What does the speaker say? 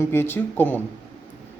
পেয়েছি কমন।